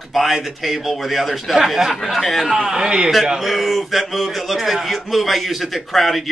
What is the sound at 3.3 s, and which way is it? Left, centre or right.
Speech, centre.